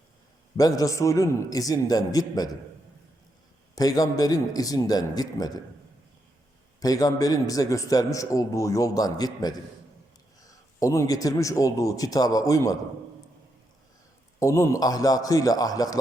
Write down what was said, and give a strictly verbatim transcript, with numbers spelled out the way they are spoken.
Ben Resul'ün izinden gitmedim. Peygamberin izinden gitmedim. Peygamberin bize göstermiş olduğu yoldan gitmedim. Onun getirmiş olduğu kitaba uymadım. Onun ahlakıyla ahlaklanmadım.